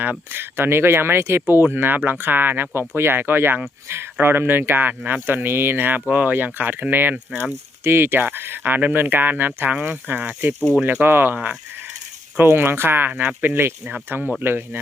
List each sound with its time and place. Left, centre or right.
0.0 s speech: right
12.4 s speech: right